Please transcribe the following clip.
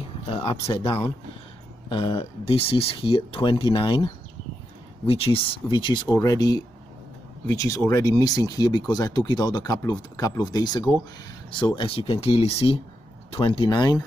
Upside down. This is here 29, which is already missing here because I took it out a couple of days ago. So as you can clearly see, 29.